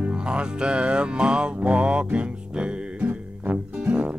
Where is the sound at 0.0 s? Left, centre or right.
Centre.